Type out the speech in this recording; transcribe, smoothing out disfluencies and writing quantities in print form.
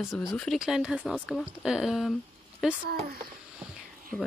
Sowieso für die kleinen Tassen ausgemacht ist. Aber